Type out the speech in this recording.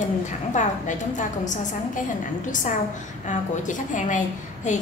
Nhìn thẳng vào để chúng ta cùng so sánh cái hình ảnh trước sau của chị khách hàng này. Thì.